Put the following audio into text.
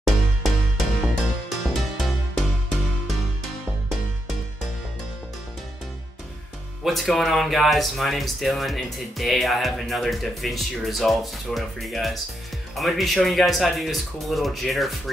What's going on, guys? My name's Dylan, and today I have another DaVinci Resolve tutorial for you guys. I'm going to be showing you guys how to do this cool little jitter-free